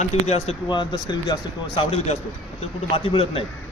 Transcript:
अंत्यविधी असतो किंवा दसकरी विधी असतो किंवा सावडी विधी असतो, तर कुठं माती मिळत नाही.